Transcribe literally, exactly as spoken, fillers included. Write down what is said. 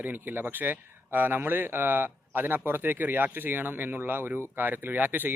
എനിക്കില്ല. പക്ഷേ നമ്മൾ അതിനപ്പുറത്തേക്ക് റിയാക്ട് ചെയ്യണം എന്നുള്ള ഒരു കാര്യത്തിൽ റിയാക്ട്.